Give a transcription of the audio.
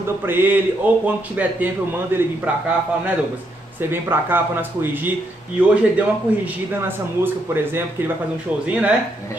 Pra ele, ou quando tiver tempo eu mando ele vir pra cá, falo, né, Douglas? Você vem pra cá pra nós corrigir. E hoje ele deu uma corrigida nessa música, por exemplo, que ele vai fazer um showzinho, né?